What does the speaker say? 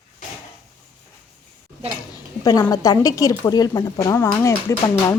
இப்போ நம்ம தண்டுக்கீரை பொரியல் பண்ண போகிறோம். வாங்க எப்படி பண்ணலாம்னு.